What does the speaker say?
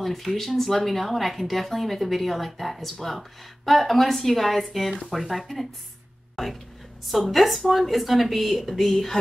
Infusions, let me know and I can definitely make a video like that as well. But I'm going to see you guys in 45 minutes. So this one is going to be the